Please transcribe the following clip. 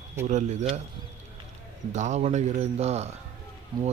ಊರಲ್ಲಿದೆ. ದಾವಣಗೆರೆಯಿಂದ.